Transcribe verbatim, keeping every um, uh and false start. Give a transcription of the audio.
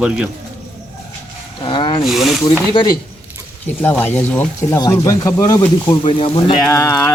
ગયો. તાણ ઈવોની પૂરી નહીં કરી. કેટલા વાગ્યા જો, કેટલા વાગ્યા? સુરભાઈને ખબર હોય બધી ખોલભાઈની, અમને. એટલે આ.